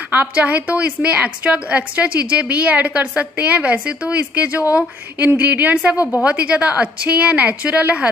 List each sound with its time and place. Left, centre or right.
0.1 s a woman's voice: centre